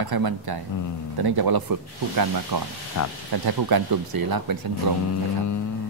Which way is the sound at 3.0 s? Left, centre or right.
Left.